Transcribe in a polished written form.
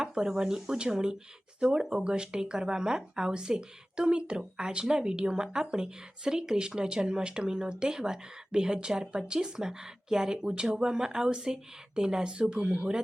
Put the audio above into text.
પર્વની ઉજવણી 16 ઓગસ્ટે કરવામાં આવશે. તો મિત્રો, આજના વિડીયોમાં આપણે શ્રી કૃષ્ણ જન્માષ્ટમીનો તહેવાર 2025માં ક્યારે ઉજવવામાં આવશે, તેના શુભ મુહૂર્ત.